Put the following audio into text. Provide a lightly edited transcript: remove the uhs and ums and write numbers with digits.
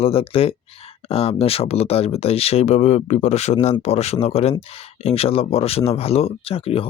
থাকলে আপনার সফলতা আসবে। তাই সেইভাবে প্রিপারেশন নেন, পড়াশোনা করেন, ইনশাল্লাহ পড়াশোনা ভালো, চাকরি হবে।